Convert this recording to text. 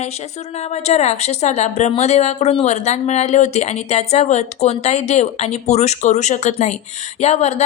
महिषासूर नावाच्या राक्षसाला ब्रह्मदेवाकडून वरदान मिळाले होते आणि त्याचा वध कोणताही देव आणि पुरुष करू शकत नाही. या वरदान.